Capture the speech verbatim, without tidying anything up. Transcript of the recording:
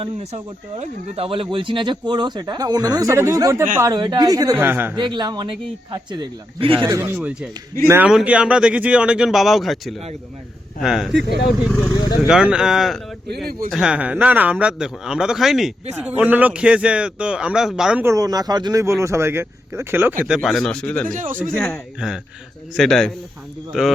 নেশাও করতে পারো, কিন্তু তা বলে বলছি না যে করো সেটা, না, অন্যান্য নেশা বলিস না। সেটা তুমি করতে পারো। এটা এখানে বিড়ি খেতে হ্যাঁ, হ্যাঁ, হ্যাঁ। দেখলাম অনেকেই খাচ্ছে, দেখলাম বিড়ি খেতে তাই জন্যই বলছি আর কি। না, এমনকি আমরা দেখেছি অনেকজন বাবাও খাচ্ছিল। একদম একদম। হ্যাঁ, সেটাও ঠিক যদিও ওটা কারণ আহ, ওই জন্যই বলছি। হ্যাঁ হ্যাঁ, না না, আমরা দেখুন আমরা তো খাইনি, বেশি গভীরে অন্য লোক খেয়েছে, তো আমরা বারণ করবো না খাওয়ার জন্যই বলবো সবাইকে, কিন্তু খেলেও খেতে পারেন, অসুবিধা নেই। অসুবিধা নেই। হ্যাঁ সেটাই তো।